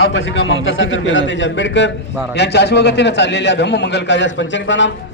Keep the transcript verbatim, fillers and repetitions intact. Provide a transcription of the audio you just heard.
उपासिका ममता सागर मीराताई आंबेडकर यांच्या आशीर्वादाने चाललेल्या धम्म मंगल कार्यास पंचंग प्रणाम.